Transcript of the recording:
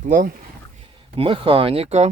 Механіка.